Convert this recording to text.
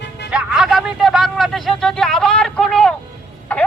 যে আগামীতে বাংলাদেশে যদি আবার কোনো।